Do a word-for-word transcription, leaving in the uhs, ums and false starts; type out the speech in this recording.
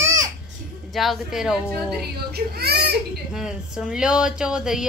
जागते रहो। सुन लो चौधरी।